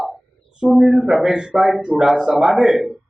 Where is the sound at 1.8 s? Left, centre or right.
Centre.